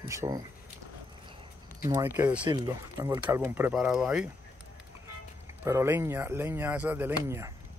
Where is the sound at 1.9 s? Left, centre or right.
Centre.